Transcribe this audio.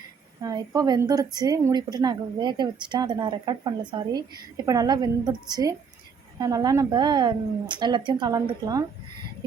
இப்போ வெந்துருச்சு. மூடி போட்டு நான் வேக வச்சுட்டேன். அதை நான் ரெக்கார்ட் பண்ணல, சாரி. இப்போ நல்லா வெந்துருச்சு. நல்லா நம்ம எல்லாத்தையும் கலந்துக்கலாம்.